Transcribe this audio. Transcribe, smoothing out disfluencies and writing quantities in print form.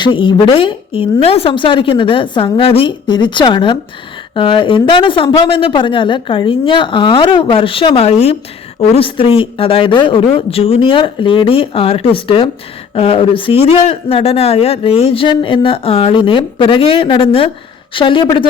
പക്ഷെ ഇവിടെ ഇന്ന് സംസാരിക്കുന്നത് സംഗതി തിരിച്ചാണ്. എന്താണ് സംഭവം എന്ന് പറഞ്ഞാൽ, കഴിഞ്ഞ 6 വർഷമായി ഒരു സ്ത്രീ, അതായത് ഒരു junior lady artist, ഒരു സീരിയൽ നടനായ രേജൻ എന്ന ആളിനെ പിറകെ നടന്ന് ശല്യപ്പെടുത്തുക.